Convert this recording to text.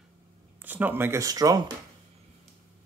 It's not mega strong.